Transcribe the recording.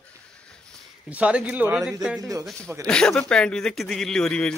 सारे गिल्ले हो रहे हैं, गिल्ले हो गए, चिपक रहे। अबे पैंट भी देख कितनी गिल्ली हो रही है मेरी।